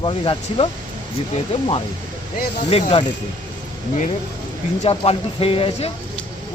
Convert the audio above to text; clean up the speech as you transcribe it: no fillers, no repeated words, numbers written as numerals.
বাগে যাচ্ছিল, যেতে যেতে মারে লেক গার্ডেতে মেরে তিন চার পাল্টি খেয়ে গেছে।